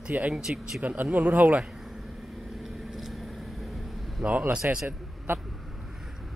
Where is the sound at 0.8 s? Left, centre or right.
Right.